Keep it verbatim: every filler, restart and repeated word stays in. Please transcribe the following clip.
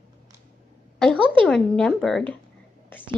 I hope they were numbered, 'cause you